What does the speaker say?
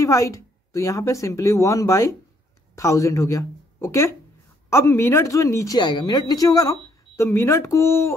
Divide, तो यहाँ पे सिंपली 1/1000 हो गया। ओके, अब मिनट जो नीचे आएगा, मिनट नीचे होगा ना, तो मिनट को